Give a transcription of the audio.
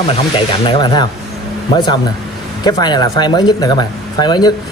Mình không chạy cạnh này các bạn thấy không? Mới xong nè. Cái file này là file mới nhất nè các bạn, file mới nhất.